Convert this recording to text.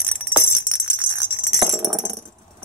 (no speech)